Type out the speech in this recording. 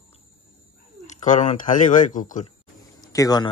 कराउन थालेको है कुकुर। के गर्नु?